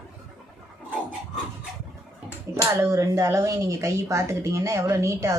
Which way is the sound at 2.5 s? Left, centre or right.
Right.